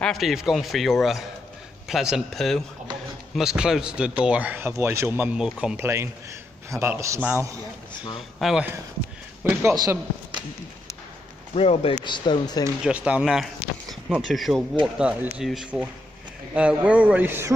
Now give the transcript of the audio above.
After you've gone for your pleasant poo, you must close the door, otherwise your mum will complain about the smell. Yeah, the smell. Anyway, we've got some real big stone thing just down there. Not too sure what that is used for. We're already through.